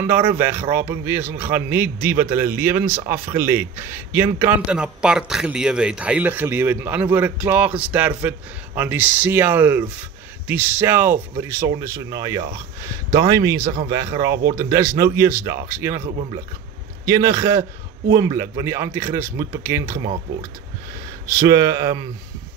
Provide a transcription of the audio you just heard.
Daar 'n wegraping wees en gaan net die wat hulle lewens afgelê het, een kant en apart gelewe het, heilig gelewe het, met ander woorde klaar gesterf het aan die self wat die sonde so najaag. Daai mense gaan weggeraap word en dis nou eersdaags, enige oomblik. Enige oomblik, want die anti-kris moet bekend gemaak word. So.